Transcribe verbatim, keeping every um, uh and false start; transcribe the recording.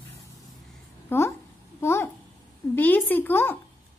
இப்போ இப்போ பிசிக்கும்.